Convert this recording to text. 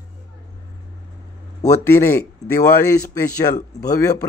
वतीने दिवाळी स्पेशल भव्य.